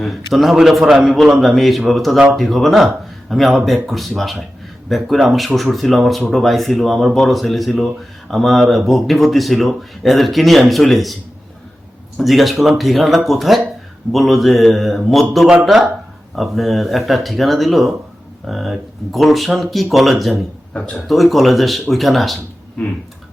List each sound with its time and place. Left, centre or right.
0.0 s a man's voice: centre
20.7 s speech: centre
21.1 s speech: centre
22.8 s speech: centre